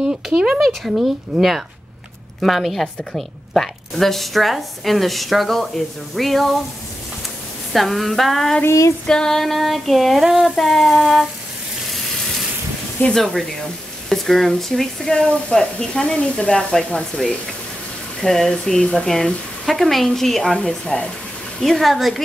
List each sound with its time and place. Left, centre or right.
0.0 s speech: centre
0.6 s a woman's voice: centre
7.7 s a woman's voice: centre
8.6 s female singing: left
9.0 s a woman's voice: centre
11.9 s frying: centre
13.1 s a woman's voice: centre
15.2 s speech: left
18.2 s a woman's voice: centre
20.4 s speech: centre
21.5 s a woman's voice: centre